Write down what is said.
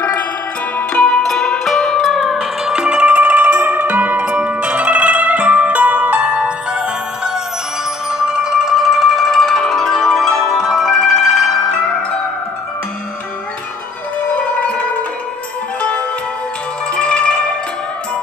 (no speech)